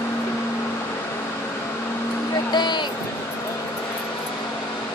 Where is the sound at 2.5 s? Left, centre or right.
Left.